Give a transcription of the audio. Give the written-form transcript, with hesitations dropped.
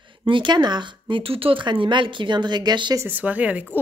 Ni canard, ni tout autre animal qui viendrait gâcher ses soirées avec.